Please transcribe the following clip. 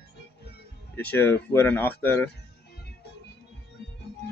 Hier is jou voor en agter.